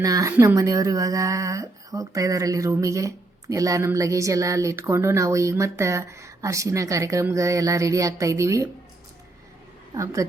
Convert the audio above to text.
ನಮ್ಮ ಮನೆಯವರು ಇವಾಗ ಹೋಗ್ತಾ ಇದ್ದಾರೆ ಅಲ್ಲಿ ರೂಮಿಗೆ. ಎಲ್ಲ ನಮ್ಮ ಲಗೇಜ್ ಎಲ್ಲ ಅಲ್ಲಿ ಇಟ್ಕೊಂಡು ನಾವು ಈಗ ಮತ್ತೆ ಅರ್ಶಿನ ಕಾರ್ಯಕ್ರಮಕ್ಕೆ ಎಲ್ಲ ರೆಡಿ ಆಗ್ತಾ ಇದ್ದೀವಿ.